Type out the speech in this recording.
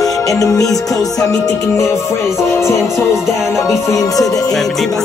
Enemies close, have me thinking they're friends. 10 toes down, I'll be free until the end.